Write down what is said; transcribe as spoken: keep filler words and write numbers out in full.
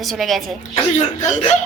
চলে গেছে। আমি।